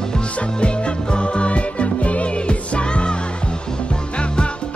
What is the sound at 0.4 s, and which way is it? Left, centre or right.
Music, left.